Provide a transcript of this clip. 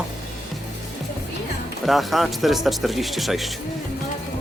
Praha 446.